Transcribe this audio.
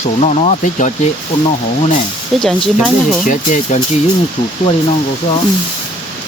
Saum no no peb cov ces ua no hauv ne. Peb cov ntsis hmab nyob hauv. Siav ces cov ntsis yuav tsum tuaj li no nkaus xwb.